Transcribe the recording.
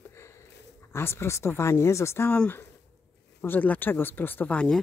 A sprostowanie zostałam... Może dlaczego sprostowanie?